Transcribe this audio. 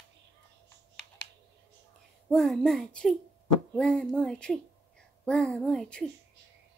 One more tree, one more tree, one more tree.